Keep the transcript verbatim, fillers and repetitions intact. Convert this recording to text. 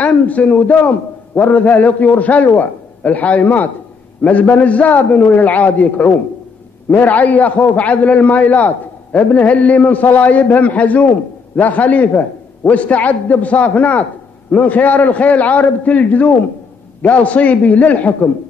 أمس ودوم، ورثه لطيور شلوى الحايمات، مزبن الزابن وللعاد يكعوم، ميرعية خوف عذل المايلات، ابنه اللي من صلايبهم حزوم، ذا خليفة واستعد بصافنات، من خيار الخيل عاربة الجذوم، قال صيبي للحكم.